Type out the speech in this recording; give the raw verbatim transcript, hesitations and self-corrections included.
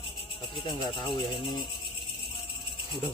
Tapi kita nggak tahu ya ini udah.